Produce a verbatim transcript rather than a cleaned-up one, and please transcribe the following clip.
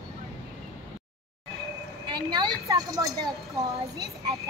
And now let's talk about the causes, effects.